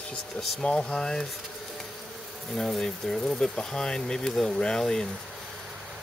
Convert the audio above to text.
Just a small hive. You know, they're a little bit behind. Maybe they'll rally and